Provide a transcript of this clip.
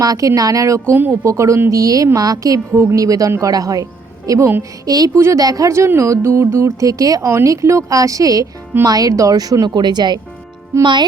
মাকে নানা রকম উপকরণ দিয়ে মাকে ভোগ নিবেদন করা হয় এবং এই পুজো দেখার জন্য দূর দূর থেকে অনেক লোক আসে, মায়ের দর্শনও করে যায়। মায়ের।